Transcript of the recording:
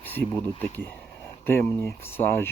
Всі будуть такі темні, в сажі.